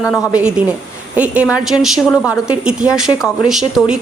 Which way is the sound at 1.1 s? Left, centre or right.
Centre.